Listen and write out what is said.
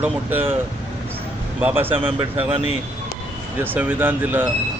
मोठं बाबासाहेब आंबेडकरांनी जे संविधान दिलं.